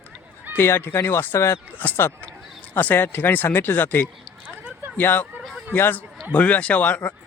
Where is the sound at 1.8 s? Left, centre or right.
Left.